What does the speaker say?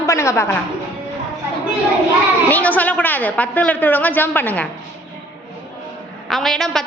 பண்ணுங்க பார்க்கலாம். நீங்கள் சொல்லக்கூடாது. 10ல் இருக்கிறவங்க ஜம்ப் பண்ணுங்க. அவங்க இடம்.